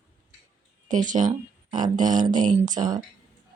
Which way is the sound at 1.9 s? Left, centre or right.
Right.